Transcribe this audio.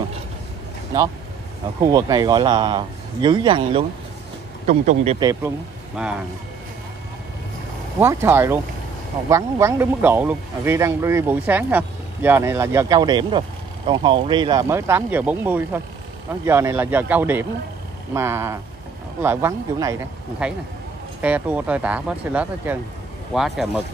Đó, ở khu vực này gọi là dữ dằn luôn, trùng trùng điệp điệp luôn, mà quá trời luôn, vắng vắng đến mức độ luôn. Ri đang đi buổi sáng ha, giờ này là giờ cao điểm rồi, đồng hồ Ri là mới 8 giờ 40 thôi. Đó, giờ này là giờ cao điểm đó, mà lại vắng kiểu này đây, mình thấy nè, te tua tơi tả hết xe lết hết trơn, quá trời mực.